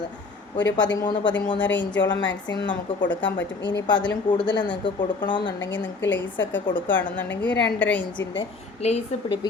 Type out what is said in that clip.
ഒരു 13, 13.5 ഇഞ്ചോളം മാക്സിമം നമുക്ക് കൊടുക്കാൻ പറ്റും. ഇനിയിപ്പോൾ അതിലും കൂടുതൽ നിങ്ങൾക്ക് കൊടുക്കണമെന്നുണ്ടെങ്കിൽ, നിങ്ങൾക്ക് ലേസൊക്കെ കൊടുക്കുകയാണെന്നുണ്ടെങ്കിൽ 2.5 ഇഞ്ചിന്റെ ലേസ് പിടിപ്പിക്കും.